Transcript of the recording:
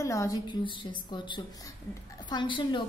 Logic use చేసుకోవచ్చు. Function.